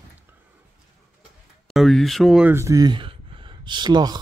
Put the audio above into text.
Nou hierso is die slag.